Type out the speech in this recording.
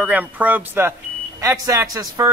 Program probes the x-axis first.